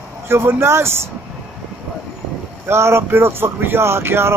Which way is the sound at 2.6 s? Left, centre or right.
Right.